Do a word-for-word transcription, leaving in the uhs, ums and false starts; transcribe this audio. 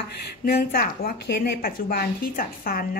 เนื่องจากว่าเคสในปัจจุบันที่จัดฟัน